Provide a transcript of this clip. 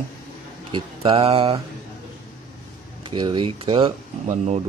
Kita pilih ke menu.